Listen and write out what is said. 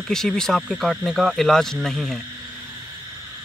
किसी भी सांप के काटने का इलाज नहीं है।